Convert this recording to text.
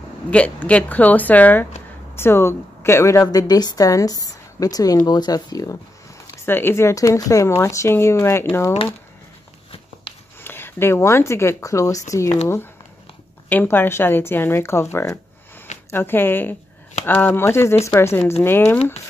Get closer to get rid of the distance between both of you. So is your twin flame watching you right now? They want to get close to you. Impartiality and recover. Okay. What is this person's name?